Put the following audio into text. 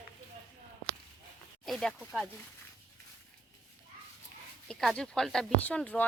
এই দেখো কাজু, এই কাজুর ফলটা ভীষণ।